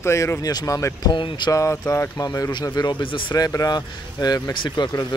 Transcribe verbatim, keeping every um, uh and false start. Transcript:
Tutaj również mamy poncza, tak, mamy różne wyroby ze srebra. E, W Meksyku akurat.